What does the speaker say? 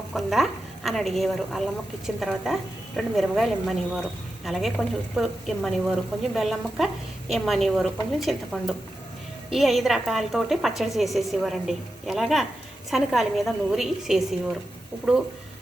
ముక్క ఉందా అని అడిగేవారు. అల్లం ముక్క ఇచ్చిన తర్వాత 2 మిరపకాయలు ఇమ్మనేవారు. అలాగే కొంచెం ఉప్పు ఇమ్మనేవారు, కొంచెం బెల్లం ముక్క ఇమ్మనేవారు, కొంచెం చింతపండు. ఈ 5 రకాలతోటి పచ్చడి చేసేసేవారండి. ఎలాగా శనకాల మీద నూరి చేసేవారు. ఇప్పుడు.